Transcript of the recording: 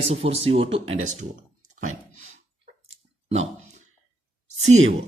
SO4, CO2 and S2O. Fine. Now, CaO.